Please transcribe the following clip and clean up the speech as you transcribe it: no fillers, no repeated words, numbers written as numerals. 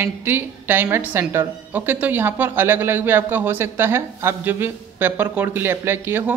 Entry time at centre. Okay, तो यहाँ पर अलग अलग भी आपका हो सकता है, आप जो भी पेपर कोड के लिए अप्लाई किए हो।